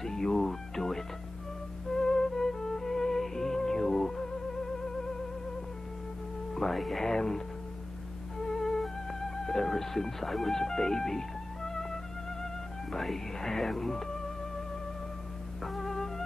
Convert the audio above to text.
See you do it. He knew my hand ever since I was a baby. My hand.